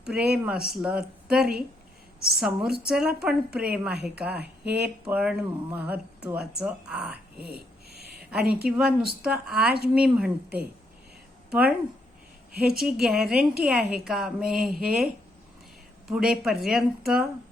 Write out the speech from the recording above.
प्रेम असलं तरी समोरच्याला पण प्रेम आहे का, हे पण महत्त्वाचं आहे. आणि किंवा नुसतं आज मी म्हणते, पण ह्याची गॅरंटी आहे का मी हे पुढेपर्यंत?